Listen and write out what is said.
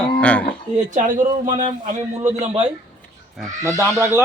হ্যাঁ। এই চার গরুর মানে আমি মূল্য দিলাম ভাই, মানে দাম রাখলাম।